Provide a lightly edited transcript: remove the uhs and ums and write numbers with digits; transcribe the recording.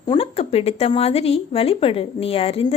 உனக்கு பிடித்த மாதிரி வழிபடு. நீ அறிந்த.